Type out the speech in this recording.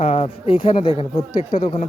এখানে দেখেন প্রত্যেকটা দোকানে।